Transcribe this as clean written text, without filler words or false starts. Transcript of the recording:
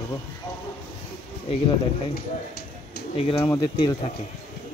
এগুলো দেখাই, এগুলোর মধ্যে তেল থাকে।